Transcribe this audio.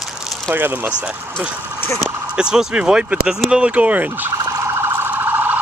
I got a mustache. It's supposed to be white, but doesn't it look orange?